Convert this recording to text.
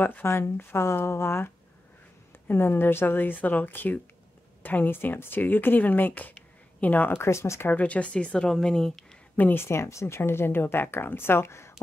What fun, fa la la la. And then there's all these little cute tiny stamps too. You could even make, you know, a Christmas card with just these little mini, mini stamps and turn it into a background. So.